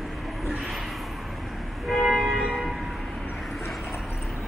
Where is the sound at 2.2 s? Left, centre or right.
Centre.